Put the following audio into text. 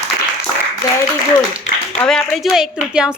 Very good. હવે આપણે જો એક તૃતીયાંશ.